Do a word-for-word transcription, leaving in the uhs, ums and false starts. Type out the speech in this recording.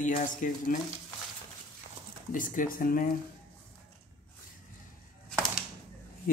दिया है इसके उसमें डिस्क्रिप्शन में।